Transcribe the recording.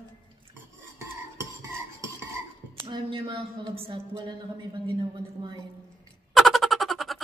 Alam niyo mga kakabsat, wala na kami ibang ginawa kundi kumain.